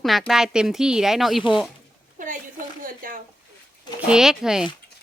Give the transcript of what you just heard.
หนักได้เต็มที่ได้เนาะอีโพ เพื่ออะไรอยู่เทิงเฮือนเจ้า เค้กเฮ้ย